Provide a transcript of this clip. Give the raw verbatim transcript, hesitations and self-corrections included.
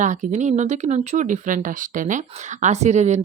ಹಾಕಿದ್ದೀನಿ. ಇನ್ನೊಂದಕ್ಕೆ ಇನ್ನೊಂಚೂರು ಡಿಫ್ರೆಂಟ್ ಅಷ್ಟೇ. ಆ ಸೀರೆದೇನು.